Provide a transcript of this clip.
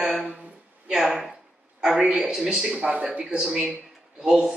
Yeah, I'm really optimistic about that because, I mean, the whole